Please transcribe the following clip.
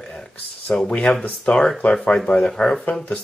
X. So we have the Star clarified by the Hierophant, the